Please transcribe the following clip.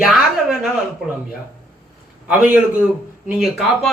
யாரை வேணாலும் அனுப்பலாம்யா. அவங்களுக்கு நீங்கள்.